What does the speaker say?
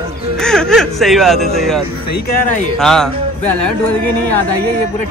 सही बात है, सही बात। सही कह रहा है ये। हाँ। 11 12 की नहीं याद आई है, ये पूरे।